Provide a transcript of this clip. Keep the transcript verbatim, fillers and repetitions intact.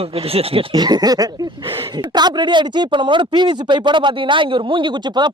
Top ready ஆயிடுச்சு. இப்போ நம்மளோட பிவிசி பைப்போட பாத்தீங்கன்னா இங்க ஒரு மூங்கி குச்சி இப்பதான்.